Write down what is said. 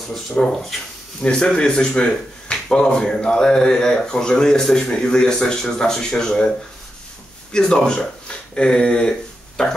Rozczarować. Niestety jesteśmy ponownie, no ale jako że my jesteśmy i wy jesteście, znaczy się, że jest dobrze. Tak.